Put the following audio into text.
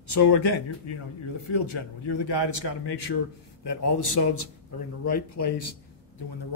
So again, you're the field general. You're the guy that's got to make sure that all the subs are in the right place, doing the